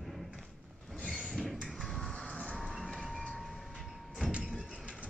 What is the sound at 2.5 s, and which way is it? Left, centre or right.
Vehicle, centre.